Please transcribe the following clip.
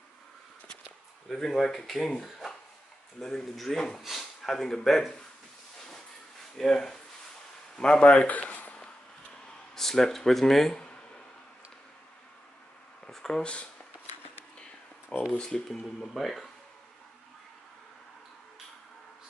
Living like a king, living the dream, having a bed. Yeah, my bike slept with me, of course, always sleeping with my bike.